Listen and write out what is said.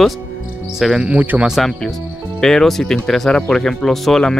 Se ven mucho más amplios. Pero si te interesara, por ejemplo, solamente